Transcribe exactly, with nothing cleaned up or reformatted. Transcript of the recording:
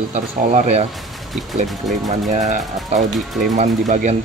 Filter solar ya, di klaim-klaimannya atau di klaiman di bagian.